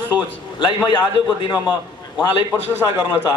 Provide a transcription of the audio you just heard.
सोचलाई म आजको दिनमा म उहाँलाई प्रशंसा गर्न चाहन्छु।